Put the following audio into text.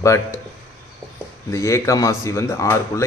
But இந்த ஏ comma C வந்து ஆர்க்குள்ளே.